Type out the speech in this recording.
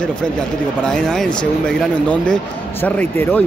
Frente a Atlético Paranaense, un Belgrano en donde se reiteró.